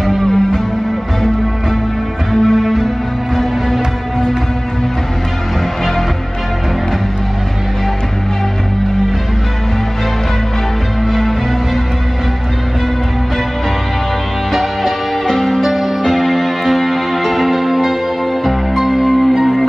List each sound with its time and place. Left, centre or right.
0.2 s music: centre
2.4 s music: centre
14.5 s music: centre
15.2 s music: centre